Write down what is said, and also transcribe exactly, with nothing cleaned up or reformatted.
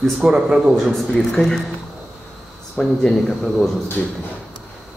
И скоро продолжим с плиткой. С понедельника продолжим с плиткой.